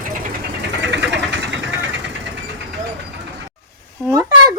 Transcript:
হুম।